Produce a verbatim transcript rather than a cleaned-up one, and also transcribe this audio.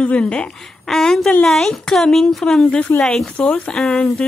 ഉണ്ട്, and the light coming from this light source and.